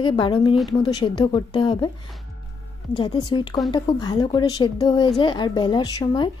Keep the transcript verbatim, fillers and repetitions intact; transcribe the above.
বারো মিনিট মতো সেদ্ধ করতে হবে, যাতে সুইট কর্নটা খুব ভালো করে সেদ্ধ হয়ে যায় আর বেলার সময়।